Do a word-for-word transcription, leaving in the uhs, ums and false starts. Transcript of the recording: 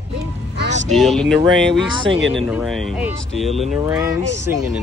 Still in the rain, we singing in the rain. Still in the rain, we singing in